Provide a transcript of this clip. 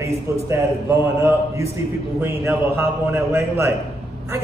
Facebook status blowing up. You see people who ain't never hop on that wagon, like, I